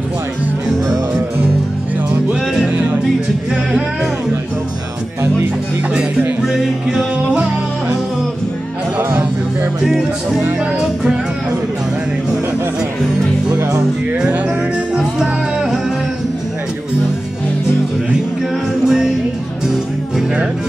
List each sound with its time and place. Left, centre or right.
2.7 s music: right
6.4 s music: centre
9.8 s music: centre
18.9 s music: centre